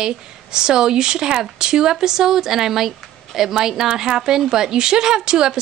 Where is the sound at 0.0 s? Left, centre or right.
Right.